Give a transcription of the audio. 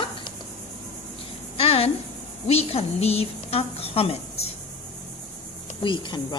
And we can leave a comment. We can write.